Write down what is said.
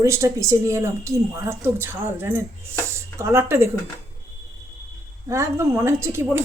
মরিচটা পিষে নিয়ে এলাম, কি মারাত্মক ঝাল জানেন, কালারটা দেখুন, একদম মনে হচ্ছে কি বলুন।